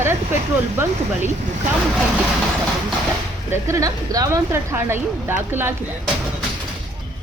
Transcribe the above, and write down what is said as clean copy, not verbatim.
Bharat petrol bunk ಬಳಿ ಮುಖಾಮುಖಿ ಡಿಕ್ಕಿ ಸಂಭವಿಸಿದೆ. ಪ್ರಕರಣ ಗ್ರಾಮಾಂತರ ಠಾಣೆಗೆ ದಾಖಲಾಗಿದೆ.